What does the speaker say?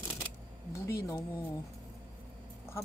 물이 너무.